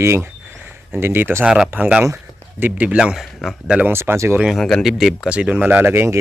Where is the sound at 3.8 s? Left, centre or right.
Right.